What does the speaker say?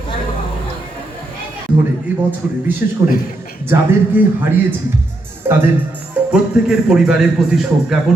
ধরে এবছরে বিশেষ করে যাদেরকে হারিয়েছি তাদের প্রত্যেকের পরিবারের প্রতি শোক জ্ঞাপন।